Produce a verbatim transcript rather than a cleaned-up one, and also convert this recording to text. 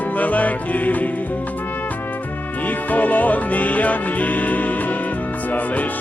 Лелеки, і холодний, як лід, залишив.